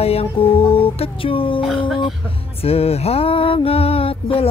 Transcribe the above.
Yang ku kecup sehangat.